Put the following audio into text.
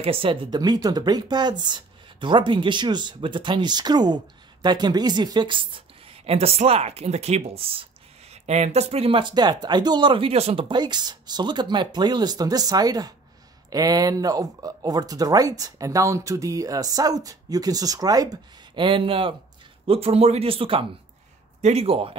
Like I said, the meat on the brake pads, the rubbing issues with the tiny screw that can be easily fixed, and the slack in the cables. And that's pretty much that. I do a lot of videos on the bikes, so look at my playlist on this side and over to the right and down to the south. You can subscribe and look for more videos to come. There you go.